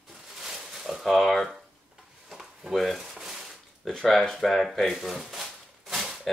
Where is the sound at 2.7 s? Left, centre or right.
Centre.